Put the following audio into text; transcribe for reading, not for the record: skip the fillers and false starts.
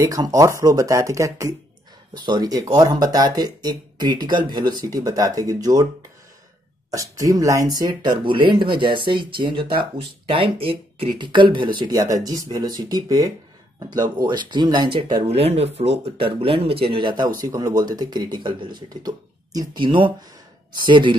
एक हम और फ्लो बताए थे क्या, सॉरी एक और हम बताए थे, एक क्रिटिकल वेलोसिटी बताए थे कि जो स्ट्रीम लाइन से टर्बुलेंट में जैसे ही चेंज होता है उस टाइम एक क्रिटिकल वेलोसिटी आता है, जिस वेलोसिटी पे मतलब वो स्ट्रीम लाइन से टर्बुलेंट में फ्लो टर्बुलेंट में चेंज हो जाता है उसी को हम लोग बोलते थे क्रिटिकल वेलोसिटी। तो इन तीनों से।